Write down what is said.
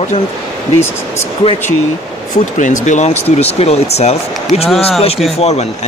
These scratchy footprints belongs to the squirrel itself, which will splash me forward.